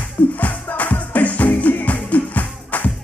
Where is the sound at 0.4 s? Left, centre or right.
Left.